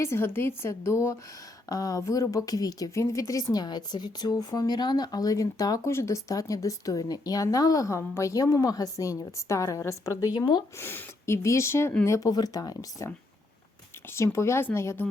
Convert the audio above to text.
Годиться до виробу квітів. Він відрізняється від цього фоамірана, але він також достатньо достойний. І аналогом в моєму магазині, от старе розпродаємо і більше не повертаємося. З чим пов'язано, я думаю,